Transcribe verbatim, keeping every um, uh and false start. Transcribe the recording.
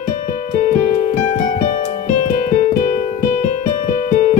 (no speech)